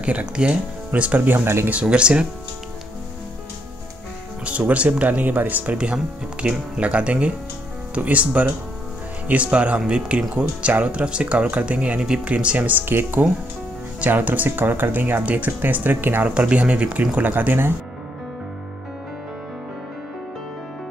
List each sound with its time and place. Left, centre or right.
0.0 s speech: right
1.3 s speech: right
1.7 s speech: right
4.5 s speech: right
12.8 s speech: right
14.0 s speech: right
16.3 s speech: right